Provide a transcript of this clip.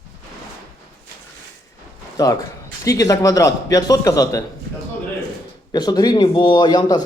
Так, скільки за квадрат? 500 казати? 500 гривень. 500 гривень, бо я вам так.